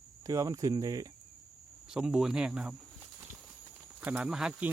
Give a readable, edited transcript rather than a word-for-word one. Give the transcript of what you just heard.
ถือว่ามันขึ้นได้ สมบูรณ์แห้งนะครับ ขนาดมาหากิ่ง